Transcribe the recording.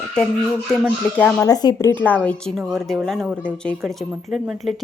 त्यांनी ते म्हटले की आम्हाला सेपरेट लावायची नवरदेवला, नवरदेवच्या इकडचे म्हटलं. म्हटलं.